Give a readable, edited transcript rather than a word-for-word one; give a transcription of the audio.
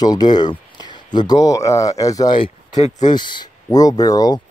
Will do. The goal, as I take this wheelbarrow.